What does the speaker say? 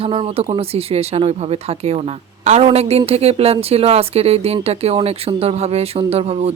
মতো কোনো সিচুয়েশন ওইভাবে থাকেও না। আর অনেক দিন থেকে প্ল্যান ছিল আজকের এই দিনটাকে অনেক সুন্দরভাবে সুন্দরভাবে।